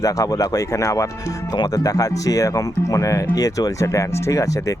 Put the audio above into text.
দেখাবো। দেখো এখানে আবার তোমাদের দেখাচ্ছি এরকম মানে ইয়ে চলছে ড্যান্স, ঠিক আছে।